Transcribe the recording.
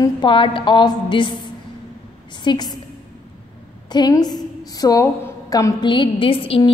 Part of this 6 things. So complete this in.